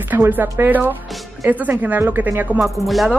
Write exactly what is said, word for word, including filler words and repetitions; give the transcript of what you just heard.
Esta bolsa, pero esto es en general lo que tenía como acumulado.